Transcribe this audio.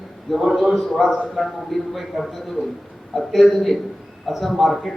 जवळजवळ 16-17 कोटी रुपये खर्च करून अत्याधुनिक असं मार्केट.